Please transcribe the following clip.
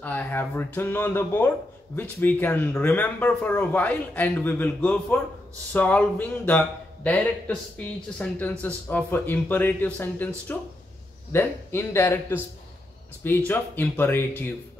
I have written on the board, which we can remember for a while, and we will go for solving the direct speech sentences of imperative sentence to then indirect speech of imperative.